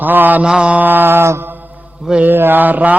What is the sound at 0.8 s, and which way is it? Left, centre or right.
Speech, right.